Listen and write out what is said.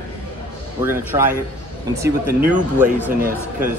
We're gonna try it and see what the new Blaz'n is, because